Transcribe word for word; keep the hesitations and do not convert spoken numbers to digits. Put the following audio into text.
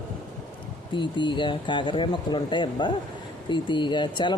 తీతీగా కాకరకాయ ముక్కలు ఉంటాయి అబ్బా, తీతీగా చాలా.